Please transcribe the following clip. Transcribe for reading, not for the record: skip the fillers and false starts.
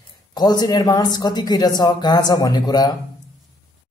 Calls in advance कतिखेर छ, कहाँ छ भन्ने कुरा।